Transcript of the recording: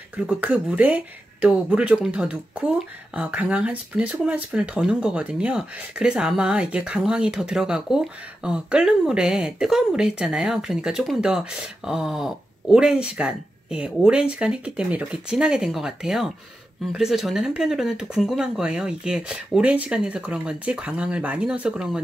그리고 그 물에 또 물을 조금 더 넣고 강황 한 스푼에 소금 한 스푼을 더 넣은 거거든요. 그래서 아마 이게 강황이 더 들어가고 끓는 물에, 뜨거운 물에 했잖아요. 그러니까 조금 더 오랜 시간, 예, 오랜 시간 했기 때문에 이렇게 진하게 된 것 같아요. 그래서 저는 한편으로는 또 궁금한 거예요. 이게 오랜 시간 해서 그런 건지 강황을 많이 넣어서 그런 건지.